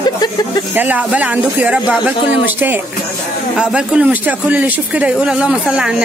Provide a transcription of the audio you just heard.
يلا عقبال عندكم يا رب، عقبال كل مشتاق، عقبال كل مشتاق، كل اللي يشوف كده يقول اللهم صل على النبي.